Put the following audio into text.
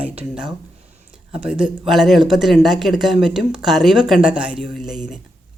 ആയിട്ടുണ്ടാവും. അപ്പോൾ ഇത് വളരെ എളുപ്പത്തിൽ ഉണ്ടാക്കിയെടുക്കാൻ പറ്റും. കറി വെക്കേണ്ട കാര്യവുമില്ല ഇതിന്.